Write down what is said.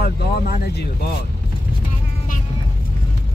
دا من جیب بار.